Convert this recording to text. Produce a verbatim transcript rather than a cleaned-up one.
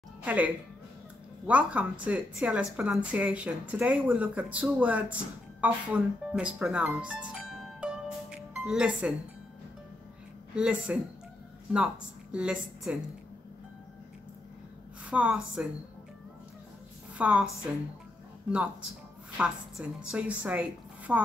Hello, welcome to T L S Pronunciation. Today we'll look at two words often mispronounced. Listen, listen, not listen. Fasten, fasten, not fasten. So you say fasten.